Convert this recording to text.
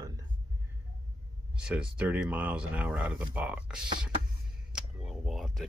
It says 30 miles an hour out of the box. Well, we'll have to